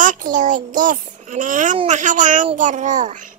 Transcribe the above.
الشكل والجسم، أنا اهم حاجة عندي الروح.